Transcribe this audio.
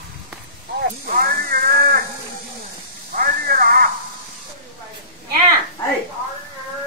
呀。哎。